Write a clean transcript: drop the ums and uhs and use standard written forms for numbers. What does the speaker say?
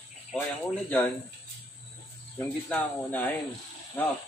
Okay, ang una dyan, yung gitna ang unahin. No?